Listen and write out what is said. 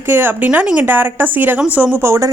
அப்படின்னா நீங்கள் டேரெக்டாக சீரகம் சோம்பு பவுடர்.